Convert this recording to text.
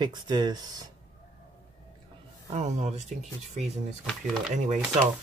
Fix this. I don't know. This thing keeps freezing this computer. Anyway, so